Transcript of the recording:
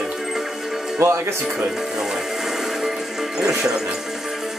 Well, I guess you could, in a way. I'm gonna shut up now.